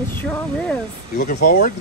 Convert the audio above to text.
It sure is. You looking forward?